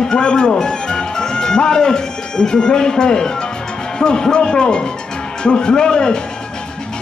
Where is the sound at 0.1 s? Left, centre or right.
Left.